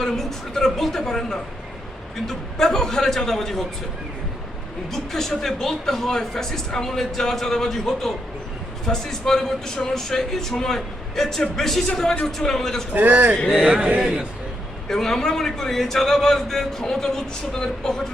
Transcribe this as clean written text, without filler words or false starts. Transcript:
মুখ ফুটে তারা বলতে পারেন না, কিন্তু ব্যাপক হারে চাঁদাবাজি হচ্ছে। দুঃখের সাথে বলতে হয়, ফ্যাসিস্ট আমলে যা চাঁদাবাজি হতো, ফ্যাসিস্ট পরবর্তী সমস্যায় এই সময় এর চেয়ে বেশি চাঁদাবাজি হচ্ছে বলে আমাদের কাছে খবর আছে। এবং আমরা মনে করি এই চাঁদাবাজদের ক্ষমতার উৎস তাদের পকেটের।